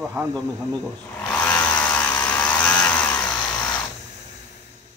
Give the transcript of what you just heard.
Trabajando, mis amigos.